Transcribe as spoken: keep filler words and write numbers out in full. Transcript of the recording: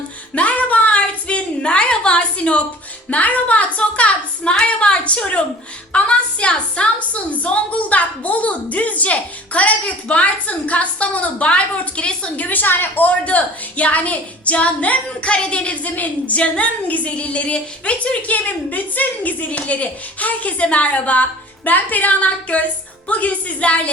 Merhaba Artvin, merhaba Sinop, merhaba Tokat, merhaba Çorum, Amasya, Samsun, Zonguldak, Bolu, Düzce, Karabük, Bartın, Kastamonu, Bayburt, Giresun, Gümüşhane, Ordu. Yani canım Karadeniz'imin canım güzel illeri ve Türkiye'min bütün güzel illeri. Herkese merhaba. Ben Perihan Akgöz. Bugün sizlerle